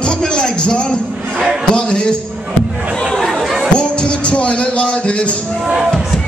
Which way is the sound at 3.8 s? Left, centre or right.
Left.